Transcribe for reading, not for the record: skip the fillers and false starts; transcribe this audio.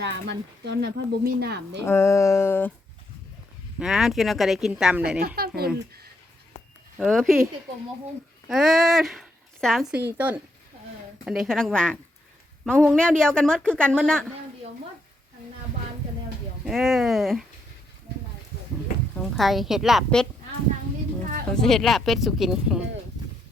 มันตอนนั้นพระบุมีน้ำเด้ เออนะกินแล้วก็ได้กินตำเลยนี่ เออพี่ คือกลมมะฮุ่ง เออสามสี่ต้น เออ อันนี้กำลังวางมาหุงแนวเดียวกันหมดคือกันหมดเนาะ แนวเดียวหมดทางหน้าบ้านก็แนวเดียว เออของไผ่เห็ดลาบเป็ด อ้าวนางลิ้นค่ะ ผมสิเห็ดลาบเป็ดสุกิน เออ